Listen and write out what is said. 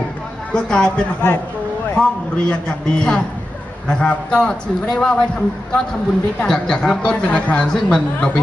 ก็กลายเป็น 6 ห้องเรียนอย่างดี ค่ะ นะครับ ก็ถือว่าได้ว่าไว้ทำก็ทำบุญด้วยกัน จากเริ่มต้นเป็นอาคารซึ่งมันเราไป